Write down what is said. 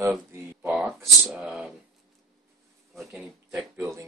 Of the box, like any deck building.